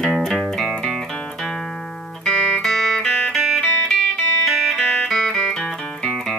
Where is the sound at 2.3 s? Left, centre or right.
Centre.